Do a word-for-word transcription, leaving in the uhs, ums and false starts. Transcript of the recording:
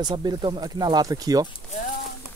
Essa abelha tá aqui na lata aqui, ó.